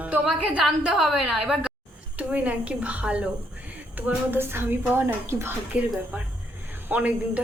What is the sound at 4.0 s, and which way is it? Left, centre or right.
Speech, right.